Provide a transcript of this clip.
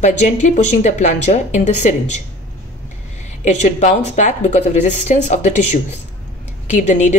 By gently pushing the plunger in the syringe. It should bounce back because of resistance of the tissues. Keep the needle